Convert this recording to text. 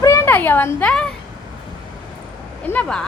அப்புறம் ஏன்டா ஐயா வந்த? என்னப்பா?